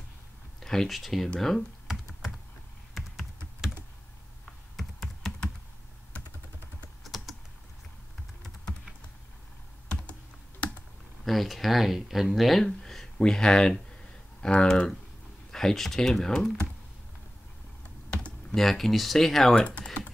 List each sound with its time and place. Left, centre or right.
0.6 s a sound: centre
0.8 s speech: centre
2.9 s computer keyboard: centre
4.7 s computer keyboard: centre
7.0 s typing: centre
10.6 s computer keyboard: left
11.2 s speech: centre
15.5 s speech: centre
18.5 s speech: centre
19.5 s speech: centre